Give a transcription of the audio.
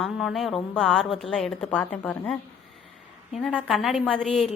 வாங்கினோடனே ரொம்ப ஆர்வத்தில் எடுத்து பார்த்தேன் பாருங்கள். என்னடா கண்ணாடி மாதிரியே.